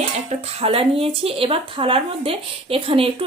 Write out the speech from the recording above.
একটা থালা নিয়েছি। এবার থালার মধ্যে এখানে একটু